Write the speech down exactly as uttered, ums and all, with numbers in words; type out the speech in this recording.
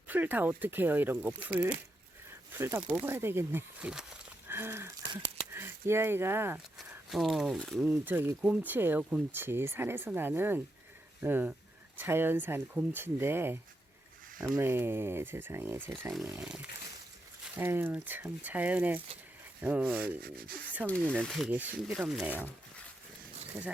풀 다 어떻게 해요, 이런 거 풀. 풀 다 뽑아야 되겠네. 이 아이가 어, 음, 저기 곰치예요, 곰치. 산에서 나는 어, 자연산 곰치인데, 어메 세상에 세상에. 아유 참 자연의 어, 섭리는 되게 신비롭네요. 세상에.